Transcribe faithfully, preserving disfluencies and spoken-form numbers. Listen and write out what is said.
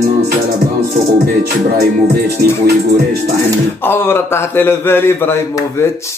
لا لا bounce فوق بيتش ابراهيموفيتش نيفو يغوريش طاح. عمره طاحت على بالي ابراهيموفيتش.